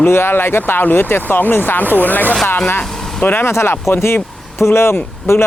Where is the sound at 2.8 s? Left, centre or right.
Left.